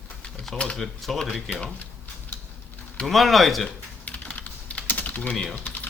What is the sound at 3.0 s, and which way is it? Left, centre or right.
Speech, centre.